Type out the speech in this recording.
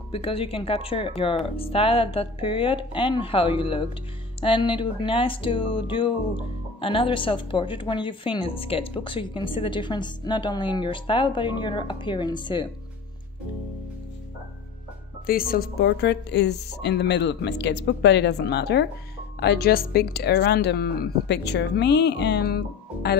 Because you can capture your style at that period and how you looked. And it would be nice to do another self-portrait when you finish the sketchbook, so you can see the difference not only in your style but in your appearance too. This self-portrait is in the middle of my sketchbook, but it doesn't matter. I just picked a random picture of me and I